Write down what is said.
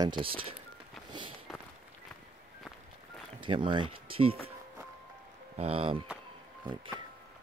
Dentist to get my teeth like.